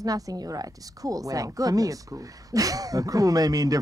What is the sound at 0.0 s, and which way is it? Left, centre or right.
Speech, right.